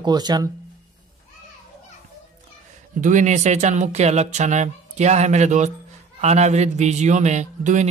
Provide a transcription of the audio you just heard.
Question, द्विनिषेचन मुख्य लक्षण है क्या है मेरे दोस्त? अनावृत बीजियों में।